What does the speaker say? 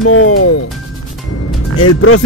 El próximo.